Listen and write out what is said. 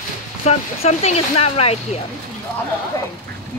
Something is not right here.